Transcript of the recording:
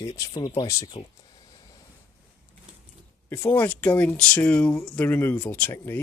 From a bicycle. Before I go into the removal technique,